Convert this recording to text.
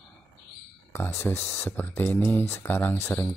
Kasus seperti ini sekarang sering.